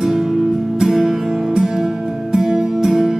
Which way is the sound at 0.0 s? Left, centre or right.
Centre.